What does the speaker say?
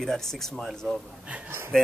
That 6 miles over.